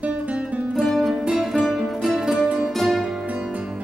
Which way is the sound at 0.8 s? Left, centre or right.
Centre.